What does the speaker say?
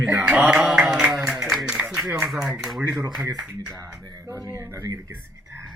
아, 수주 영상 이제 올리도록 하겠습니다. 네, 나중에 뵙겠습니다.